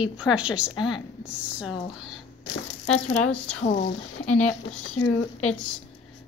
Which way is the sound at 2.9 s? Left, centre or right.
Left.